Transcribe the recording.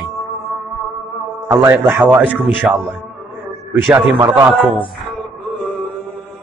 الله يقضي حوائجكم إن شاء الله ويشافي مرضاكم.